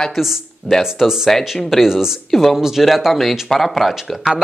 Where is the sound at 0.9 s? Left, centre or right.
Centre.